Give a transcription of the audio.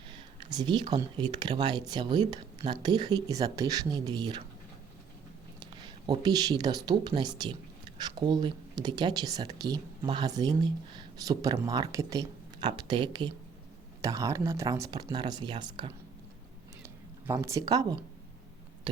З вікон відкривається вид на тихий і затишний двір. У пішій доступності школи, дитячі садки, магазини, супермаркети, аптеки та гарна транспортна розв'язка. Вам цікаво?